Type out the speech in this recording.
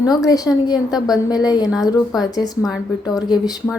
ಇನಾಗ್ರೇಷನ್ಗೆ ಅಂತ ಬಂದಮೇಲೆ ಏನಾದರೂ ಪರ್ಚೇಸ್ ಮಾಡಿಬಿಟ್ಟು ಅವ್ರಿಗೆ ವಿಶ್.